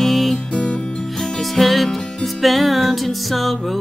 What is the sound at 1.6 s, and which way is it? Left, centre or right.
Music, centre.